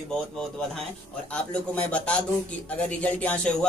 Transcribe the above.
बहुत बहुत बधाई। और आप लोग को मैं बता दूं कि अगर रिजल्ट यहाँ से हुआ।